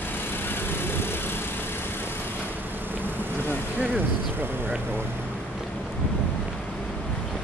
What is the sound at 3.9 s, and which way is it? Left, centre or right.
Speech, right.